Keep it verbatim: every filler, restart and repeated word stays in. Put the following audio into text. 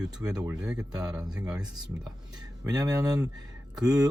유튜브에다 올려야겠다라는 생각을 했었습니다. 왜냐면은 그